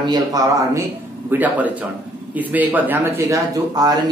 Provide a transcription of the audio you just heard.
Army alpha और army beta परीक्षण। इसमें एक बात ध्यान रखिएगा, जो आर्मी